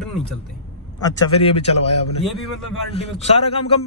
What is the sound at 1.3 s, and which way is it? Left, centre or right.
A man's voice, centre.